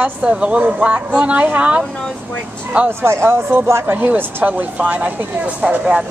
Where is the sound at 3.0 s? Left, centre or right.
Right.